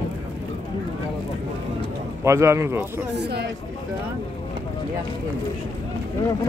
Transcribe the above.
Bazarınız olsun.